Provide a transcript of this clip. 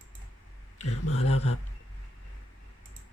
มาแล้วครับ